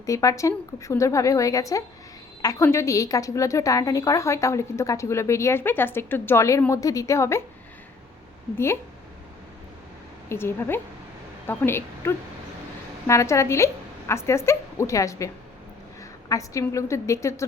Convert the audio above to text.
দেখতেই পাচ্ছেন খুব সুন্দরভাবে হয়ে গেছে। এখন যদি এই কাঠিগুলো ধরে টানাটানি করা হয় তাহলে কিন্তু কাঠিগুলো বেরিয়ে আসবে। জাস্ট একটু জলের মধ্যে দিতে হবে, দিয়ে এই যে এইভাবে তখন একটু নাড়াচাড়া দিলেই আস্তে আস্তে উঠে আসবে। আইসক্রিমগুলো কিন্তু দেখতে তো